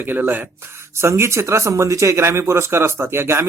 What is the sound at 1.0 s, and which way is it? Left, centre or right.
Speech, right.